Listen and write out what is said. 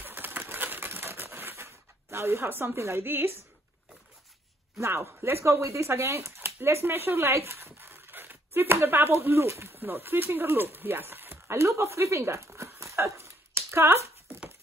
Now you have something like this. Now, let's go with this again. Let's measure like 3 finger bubble loop. No, 3 finger loop, yes. A loop of 3 finger. Cut.